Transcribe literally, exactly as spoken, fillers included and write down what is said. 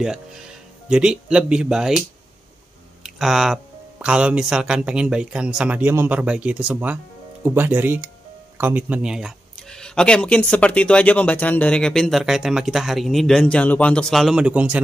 Jadi lebih baik uh, kalau misalkan pengen baikan sama dia, memperbaiki itu semua, ubah dari komitmennya ya. Oke, mungkin seperti itu aja pembacaan dari Kevin terkait tema kita hari ini. Dan jangan lupa untuk selalu mendukung channel.